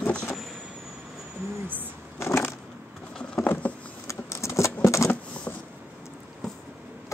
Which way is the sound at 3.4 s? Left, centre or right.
Left.